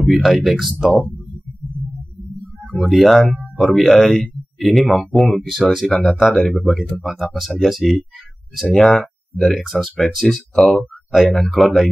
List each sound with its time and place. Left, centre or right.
0.0 s speech: centre
2.9 s speech: centre
10.5 s speech: centre
10.8 s speech: centre